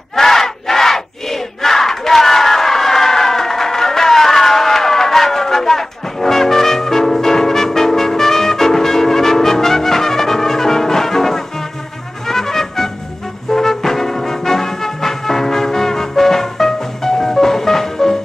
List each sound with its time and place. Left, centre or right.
0.1 s battle cry: centre
12.3 s brass instrument: centre
13.5 s music: centre